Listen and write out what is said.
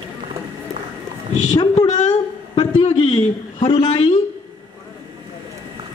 सम्पूर्ण प्रतियोगीहरूलाई।